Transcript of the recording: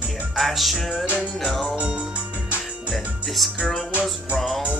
Yeah, I should've known that this girl was wrong.